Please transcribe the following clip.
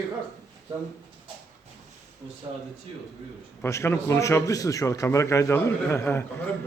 Sen O saadetçi oturuyor şimdi. Başkanım konuşabilirsiniz şu an. Kamera kaydı alıyor. Kamera mı?